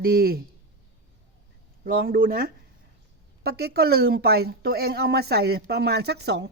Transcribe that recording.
ดี ลองดูนะ ป้ากิ๊กก็ลืมไปตัวเองเอามาใส่ประมาณสักสอง